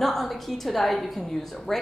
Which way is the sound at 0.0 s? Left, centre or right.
Centre.